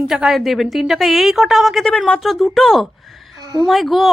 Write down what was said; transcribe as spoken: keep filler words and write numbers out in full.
টাকায় দেবেন, তিন টাকায় এই কটা আমাকে দেবেন, মাত্র দুটো? ও মাই গড।